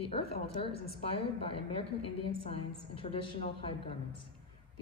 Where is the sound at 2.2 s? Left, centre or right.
Left.